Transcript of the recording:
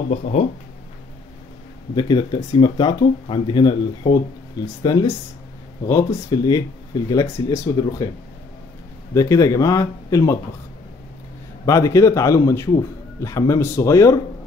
المطبخ اهو، ده كده التقسيمه بتاعته. عندي هنا الحوض الستانلس غاطس في الايه، في الجلاكسي الأسود الرخام. ده كده يا جماعة المطبخ. بعد كده تعالوا اما نشوف الحمام الصغير.